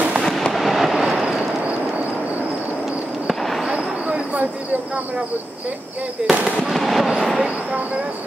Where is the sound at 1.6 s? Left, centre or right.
Right.